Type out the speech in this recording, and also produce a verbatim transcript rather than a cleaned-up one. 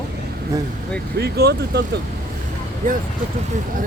We go to tuk tuk. Yes, tuk tuk.